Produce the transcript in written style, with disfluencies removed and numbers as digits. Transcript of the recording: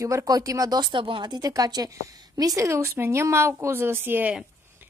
Ютубър, който има доста абонати, така че мисля да го сменя малко, за да си е.